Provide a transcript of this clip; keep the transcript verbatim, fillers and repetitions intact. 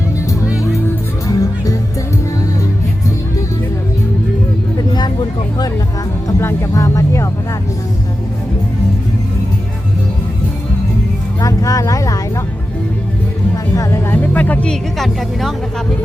เป็นงานบุญของเพื่อนนะคะกำลังจะพามาเที่ยวพระธาตุเมืองค่ะ ร้านค้าหลายๆเนาะ ร้านค้าหลายๆไม่ไปข้าวจี้คือกันค่ะพี่น้องนะคะมี